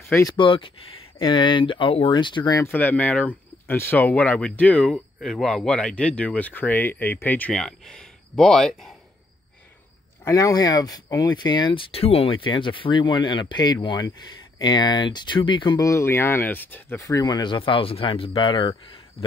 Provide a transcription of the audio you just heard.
Facebook and or Instagram for that matter. And so what I would do, well, what I did do was create a Patreon. But I now have OnlyFans, two OnlyFans, a free one and a paid one. And to be completely honest, the free one is 1,000 times better.